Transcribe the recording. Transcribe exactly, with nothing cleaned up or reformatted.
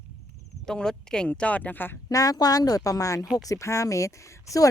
ตรงรถเก่งจอดนะคะ หน้ากว้างโดยประมาณ หกสิบห้า เมตร ส่วน